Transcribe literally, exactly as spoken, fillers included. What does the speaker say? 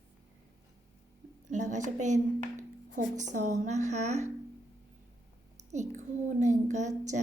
แล้วก็จะเป็น หก สอง นะคะ อีกคู่หนึ่งก็จะ